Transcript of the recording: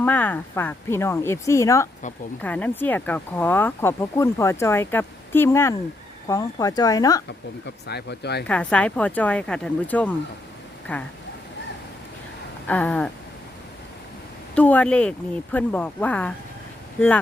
มาฝากพี่น้อง FC เนาะ ครับผม ค่ะน้ำเชี่ยก็ขอขอบพระคุณพอจอยกับทีมงานของพอจอยเนาะ ครับผมกับสายพอจอย ค่ะสายพอจอยค่ะท่านผู้ชม ครับ ค่ะตัวเลขนี่เพิ่นบอกว่าหลัก